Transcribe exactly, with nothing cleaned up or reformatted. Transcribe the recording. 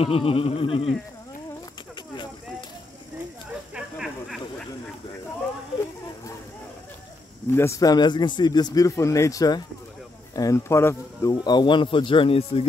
Yes, family, as you can see, this beautiful nature, and part of the, our wonderful journey is to